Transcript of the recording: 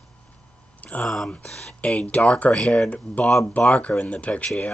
A darker-haired Bob Barker in the picture here.